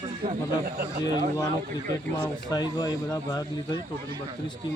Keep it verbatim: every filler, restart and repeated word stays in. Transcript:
મતલબ જે યુવાનો ક્રિકેટમાં ઉત્સાહિત હોય એ બધા ભાગ લીધો છે. ટોટલ બત્રીસ ટીમ.